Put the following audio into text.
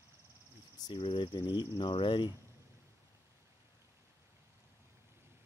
You can see where they've been eaten already.